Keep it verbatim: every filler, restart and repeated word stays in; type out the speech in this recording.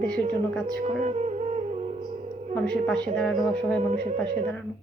দেশের জন্য কাজ করা, মানুষের পাশে দাঁড়ানো, অসহায় মানুষের পাশে দাঁড়ানো।